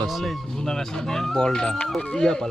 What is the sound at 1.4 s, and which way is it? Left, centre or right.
Speech, left.